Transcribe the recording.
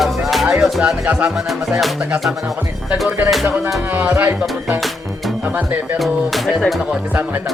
Ayos, nagkasama na, masaya ako, nagkasama na ako kami. Nag-organize ako ng ride papuntang Amante, pero masaya naman ako at kasama kita.